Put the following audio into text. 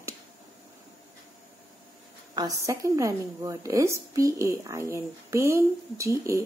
Our second rhyming word is P-A-I-N, pain,